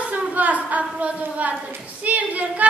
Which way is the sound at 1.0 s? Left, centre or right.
Right.